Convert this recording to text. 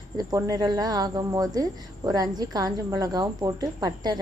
இது பொன்னிறலாக ஆகும்போது ஒரு 5 காஞ்ச மிளகாவும் போட்டு பட்டை.